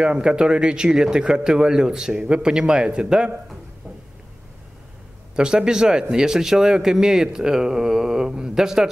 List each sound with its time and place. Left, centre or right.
0.0 s speech: centre
5.3 s speech: centre